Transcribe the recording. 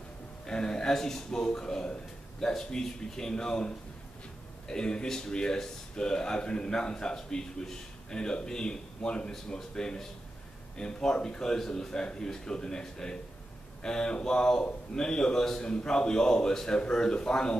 And as he spoke, that speech became known in history as the I've Been in the Mountaintop speech, which ended up being one of his most famous, in part because of the fact that he was killed the next day. And while many of us, and probably all of us, have heard the final